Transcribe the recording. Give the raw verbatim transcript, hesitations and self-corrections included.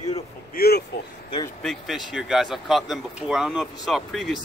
Beautiful, beautiful. There's big fish here, guys. I've caught them before. I don't know if you saw a previous